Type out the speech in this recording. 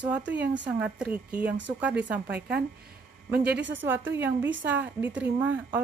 Sesuatu yang sangat tricky, yang sukar disampaikan, menjadi sesuatu yang bisa diterima.